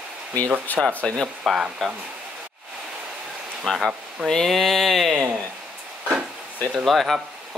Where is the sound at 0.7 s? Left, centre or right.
Left.